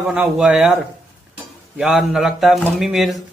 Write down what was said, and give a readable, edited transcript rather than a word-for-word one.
बना हुआ है यार। यार न लगता है मम्मी मेरे।